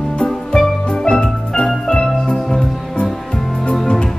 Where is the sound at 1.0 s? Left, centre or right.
Left.